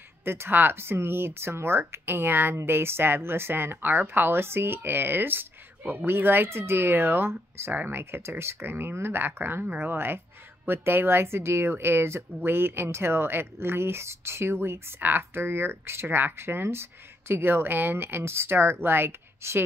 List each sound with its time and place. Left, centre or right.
0.2 s speech: right
8.0 s speech: right